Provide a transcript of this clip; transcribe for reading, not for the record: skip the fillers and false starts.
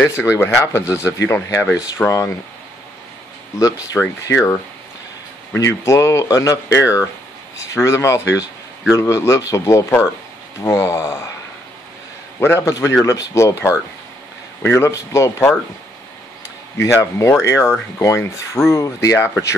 Basically what happens is if you don't have a strong lip strength here, when you blow enough air through the mouthpiece, your lips will blow apart. What happens when your lips blow apart? When your lips blow apart, you have more air going through the aperture.